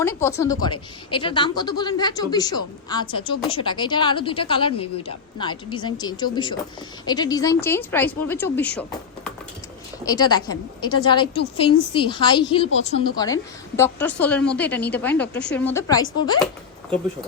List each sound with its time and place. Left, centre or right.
0.0 s a woman's voice: centre
10.0 s a woman's voice: centre
15.3 s a woman's voice: left
15.5 s a woman's voice: centre